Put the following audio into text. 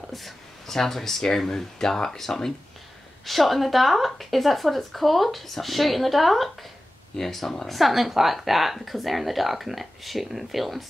Sounds like a scary movie. Dark something. Shot in the Dark? Is that what it's called? Something Shoot in the Dark? Yeah, something like that. Something like that, because they're in the dark and they're shooting films.